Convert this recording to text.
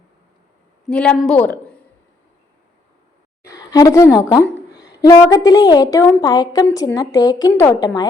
നിലമ്പൂർ. അടുത്തത് നോക്കാം. ലോകത്തിലെ ഏറ്റവും പഴക്കം ചെന്ന തേക്കിൻ തോട്ടമായ